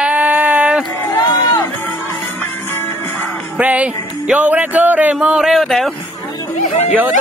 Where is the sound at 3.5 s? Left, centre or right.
Centre.